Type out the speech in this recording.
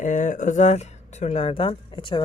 Özel türlerden.